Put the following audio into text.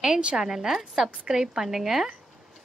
என் சேனலை சப்ஸ்கிரைப் பண்ணுங்கள்.